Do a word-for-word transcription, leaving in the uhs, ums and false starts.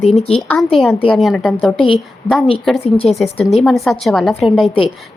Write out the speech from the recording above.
దీనికి అంతే అంతే అని అనటంతో దాన్ని ఇక్కడ సించేసేస్తుంది మన సత్య వాళ్ళ ఫ్రెండ్ అయితే.